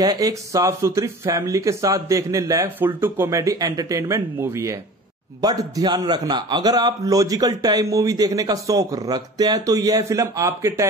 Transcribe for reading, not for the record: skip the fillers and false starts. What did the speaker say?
यह एक साफ सुथरी फैमिली के साथ देखने लायक full to comedy entertainment movie है। बट ध्यान रखना, अगर आप logical type movie देखने का शौक रखते हैं तो यह फिल्म आपके टाइप।